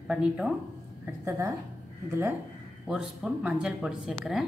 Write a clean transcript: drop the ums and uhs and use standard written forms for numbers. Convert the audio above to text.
பண்ணிட்டோம். அடுத்ததாக இதில் 1 ஸ்பூன் மஞ்சள் பொடி சேர்க்குறேன்.